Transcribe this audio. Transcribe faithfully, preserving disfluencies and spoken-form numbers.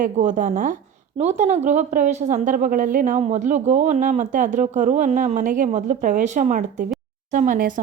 ಗೋದಾನ. ನೂತನ ಗೃಹ ಪ್ರವೇಶ ಸಂದರ್ಭಗಳಲ್ಲಿ ನಾವು ಮೊದಲು ಗೋವನ್ನು ಮತ್ತು ಅದರ ಕರುವನ್ನು ಮನೆಗೆ ಮೊದಲು ಪ್ರವೇಶ ಮಾಡ್ತೀವಿ. ಹೊಸ ಮನೆ.